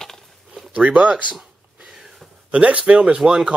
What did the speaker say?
$3. The next film is one called